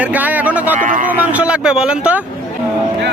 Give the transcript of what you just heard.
এর গায়ে এখনো কতটুকু মাংস লাগবে বলেন তো?